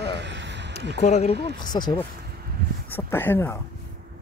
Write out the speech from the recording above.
الكره ديال الجولف خصها تهبط، خصها طيح هنا.